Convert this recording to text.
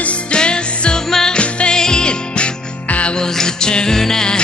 Mistress of my fate, I was the turnout.